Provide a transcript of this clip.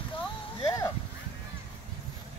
Go. Yeah.